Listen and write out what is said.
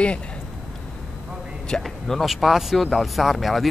Cioè, non ho spazio da alzarmi alla